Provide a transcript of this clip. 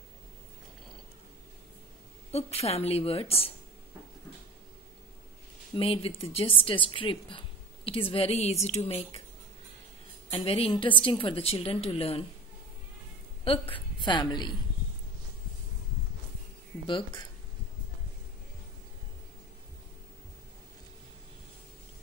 Uk family words made with just a strip. It is very easy to make and very interesting for the children to learn. Uk family. Book.